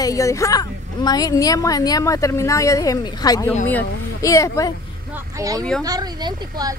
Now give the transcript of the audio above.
Y yo dije, ah, ni hemos terminado. Yo dije, ay, Dios mío. Y después, no, ahí hay un carro idéntico al